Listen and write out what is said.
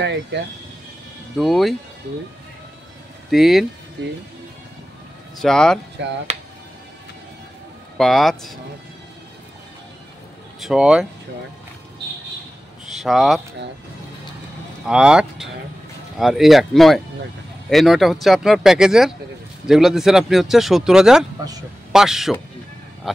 এটা 2 2 3 3 4 4 5 6 6 7 8 আর এই 1 9। এই 9টা হচ্ছে আপনার প্যাকেজের, যেগুলো দিচ্ছেন আপনি হচ্ছে 70,500।